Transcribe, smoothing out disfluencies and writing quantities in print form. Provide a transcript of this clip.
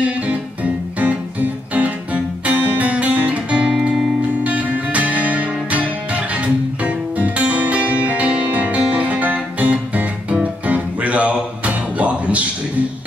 Without a walking stick.